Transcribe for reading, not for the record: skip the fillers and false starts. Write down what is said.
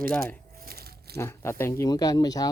ไม่ได้ นะตัดแต่งกิ่งเหมือนกันเมื่อเช้า